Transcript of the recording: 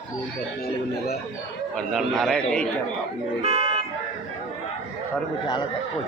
మేము 14.5. 14.5 అయితే ఇచ్చేస్తాం. సరుకు చాలా తక్కువ.